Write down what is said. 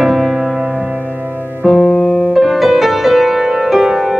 (no speech)